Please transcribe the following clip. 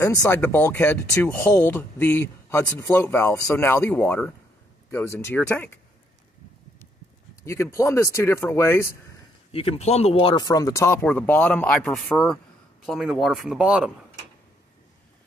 Inside the bulkhead to hold the Hudson float valve. So now the water goes into your tank. You can plumb this two different ways. You can plumb the water from the top or the bottom. I prefer plumbing the water from the bottom.